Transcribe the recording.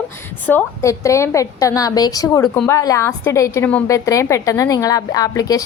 So എത്രയും പെട്ടെന്ന് അപേക്ഷ കൊടുക്കുമ്പോൾ ലാസ്റ്റ് ഡേറ്റിന് മുമ്പ് എത്രയും പെട്ടെന്ന് നിങ്ങൾ ആപ്ലിക്കേഷൻ.